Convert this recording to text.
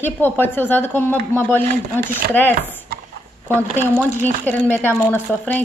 Aqui, pô, pode ser usado como uma bolinha anti-estresse. Quando tem um monte de gente querendo meter a mão na sua frente.